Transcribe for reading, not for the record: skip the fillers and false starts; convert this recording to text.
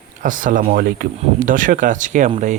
আসসালামু আলাইকুম দর্শক, আজকে আমরা।